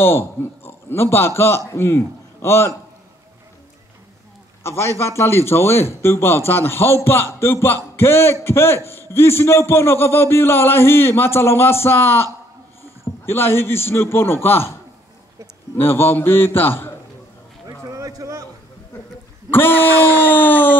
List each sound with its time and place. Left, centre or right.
0.0 s a man's voice: left
4.6 s a man's voice: left
15.7 s a man's voice: left
17.8 s a sound: right
19.5 s speech: left